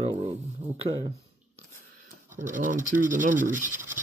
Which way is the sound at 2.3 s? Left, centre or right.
Right.